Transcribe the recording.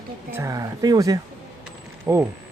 자, 당겨보세요. 오.